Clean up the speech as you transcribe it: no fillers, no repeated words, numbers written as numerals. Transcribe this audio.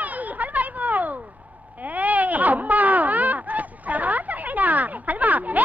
హల్వా ఇవ్వు. ఏయ్. అమ్మా! ఇస్తావా చంపేనా? హల్వా.